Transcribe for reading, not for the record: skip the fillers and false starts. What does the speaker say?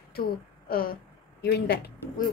To a urine bag.